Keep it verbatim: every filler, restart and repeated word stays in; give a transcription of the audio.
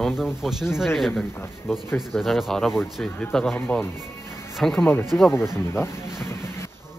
영등포 신세계 신세계입니다. 노스페이스 매장에서 알아볼지 이따가 한번 상큼하게 찍어보겠습니다.